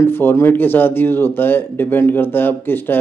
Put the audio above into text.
Format के साथ use होता है, डिपेंड करता है आप किस टाइप।